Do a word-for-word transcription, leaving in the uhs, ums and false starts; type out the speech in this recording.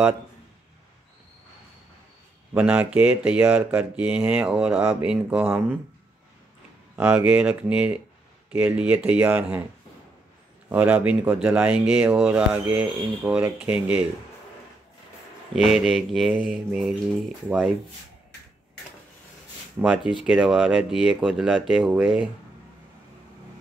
बना के तैयार कर दिए हैं और अब इनको हम आगे रखने के लिए तैयार हैं और अब इनको जलाएंगे और आगे इनको रखेंगे। ये देखिए मेरी वाइफ माचिस के द्वारा दिए को जलाते हुए।